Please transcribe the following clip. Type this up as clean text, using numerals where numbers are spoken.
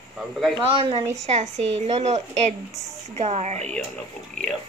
Kaon ta, guys. Mao na ni siya si Lolo Edgar. Ayaw na ko giyak.